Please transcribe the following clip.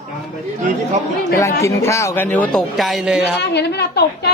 ดีที่เขาปิด กำลังกินข้าวกันอยู่ตกใจเลยครับ เห็นแล้วไม่ได้ตกใจ